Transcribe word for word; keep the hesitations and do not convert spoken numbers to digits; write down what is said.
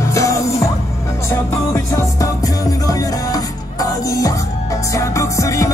저 북을 쳐서 더 큰 올려라. 어디야? 자 북소리.